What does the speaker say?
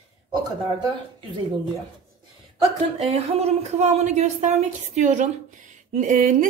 O kadar da güzel oluyor. Bakın hamurumun kıvamını göstermek istiyorum. Ne